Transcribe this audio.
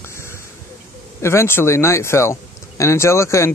Eventually, night fell, and Angelica and